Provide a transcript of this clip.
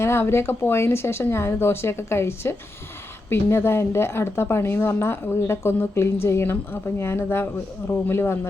അങ്ങനെ അവരെയൊക്കെ പോയതിന് ശേഷം ഞാൻ ദോശയൊക്കെ കഴിച്ച് പിന്നെ അതാ എന്റെ അടുത്ത പണിയെന്ന് പറഞ്ഞാൽ വീടൊക്കെ ഒന്ന് ക്ലീൻ ചെയ്യണം. അപ്പം ഞാനിതാ റൂമിൽ വന്നിട്ട്.